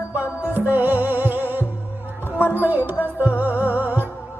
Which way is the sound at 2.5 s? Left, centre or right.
Right.